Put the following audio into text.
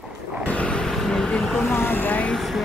Yan din po mga guys.